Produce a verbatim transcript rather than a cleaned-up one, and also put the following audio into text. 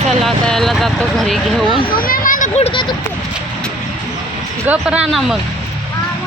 चला, आता याला जातो घरी घेऊन. मम्मी, माझं गुडघं दुखतं. गप राहना मग.